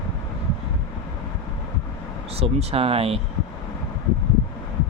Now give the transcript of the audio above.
สมชาย